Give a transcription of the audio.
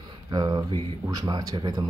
Vy už máte vedomosti.